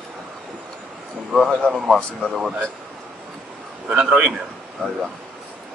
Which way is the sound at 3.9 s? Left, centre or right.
Centre.